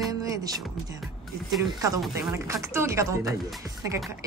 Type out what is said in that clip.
MMA でしょみたいな言ってるかと思った。今なんか格闘技かと思った。なんか。